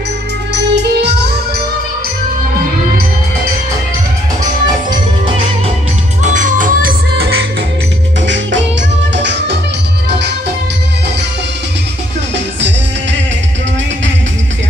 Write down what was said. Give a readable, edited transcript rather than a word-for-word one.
तुमसे कोई नहीं।